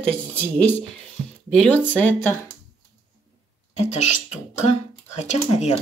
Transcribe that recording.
Это здесь берется эта штука. Хотя, наверное,